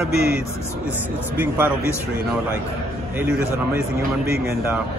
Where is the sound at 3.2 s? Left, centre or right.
Centre.